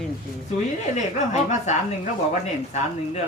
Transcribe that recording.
สุยได้เลขแล้วให้มา31แล้วบอกว่าเน้น31เด้อ